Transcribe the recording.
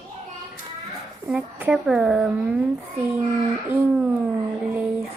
นะครับผม Singing.